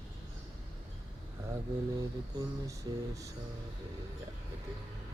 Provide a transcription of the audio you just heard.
আগুনের দিন শেষ হবে একদিন।